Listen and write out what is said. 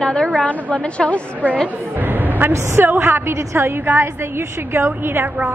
Another round of limoncello spritz. I'm so happy to tell you guys that you should go eat at